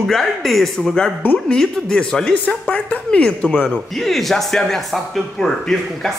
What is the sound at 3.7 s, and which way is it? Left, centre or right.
A man's voice, centre.